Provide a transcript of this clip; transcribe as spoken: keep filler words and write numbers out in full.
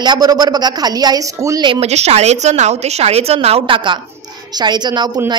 आल्याबरोबर बघा, खाली आहे स्कूल नेम, म्हणजे शाळेचं नाव. ते शाळेचं नाव टाका. शाळेचं नाव पुन्हा.